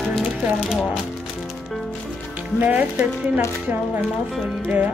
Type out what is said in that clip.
De nous faire voir. Mais c'est une action vraiment solidaire.